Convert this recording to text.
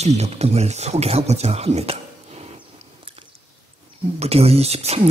실록 등을 소개하고자 합니다. 무려 23년.